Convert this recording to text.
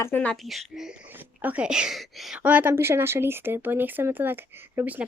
Napisz. Okej. Ona tam pisze nasze listy, bo nie chcemy to tak robić na.